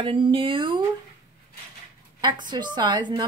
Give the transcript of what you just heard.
A new exercise,